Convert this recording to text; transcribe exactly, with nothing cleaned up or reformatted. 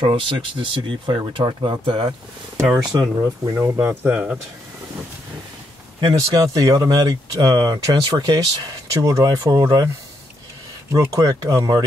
Six, the C D player, we talked about that. Power sunroof, we know about that. And it's got the automatic uh, transfer case, two-wheel drive, four-wheel drive. Real quick, uh, Marty.